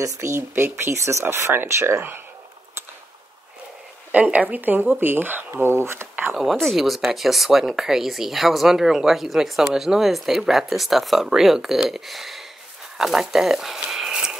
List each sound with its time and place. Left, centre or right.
0.0 s speech: right
1.2 s speech: right
4.1 s speech: right
5.5 s speech: right
6.6 s speech: centre
13.7 s a sound: centre